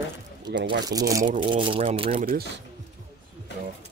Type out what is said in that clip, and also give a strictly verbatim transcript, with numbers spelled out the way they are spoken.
We're gonna wipe a little motor oil around the rim of this. Uh,